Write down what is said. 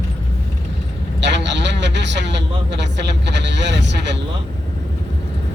এবং আল্লাহ নবী সাল্লাল্লাহু আলাইহি সাল্লামকে বলে, ইয়া রাসূলুল্লাহ।